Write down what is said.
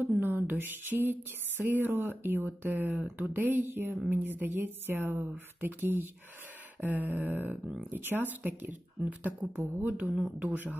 Дощить, сиро, і от Today, мені здається, в такий час, в таку погоду, ну, дуже.